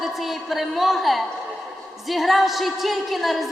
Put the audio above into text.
До цієї перемоги, зігравши тільки на.